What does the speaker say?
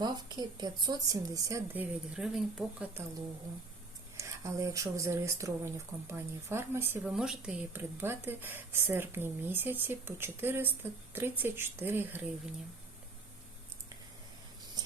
Добавки 579 гривень по каталогу. Але якщо ви зареєстровані в компанії Фармасі, ви можете її придбати в серпні місяці по 434 гривні.